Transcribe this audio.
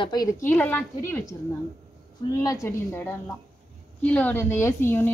அப்போ இது கீழெல்லாம் செடி வச்சுருந்தாங்க, ஃபுல்லாக செடி இந்த இடம்லாம். கீழே ஒரு இந்த ஏசி யூனிட்.